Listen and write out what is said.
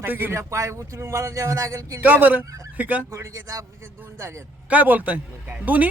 किल्ल्या पाय उचलून मला द्यावं लागेल. का बरं? का? गुडघ्याचं ऑपरेशन दोन झालेत. काय बोलताय? मग काय? दोन्ही.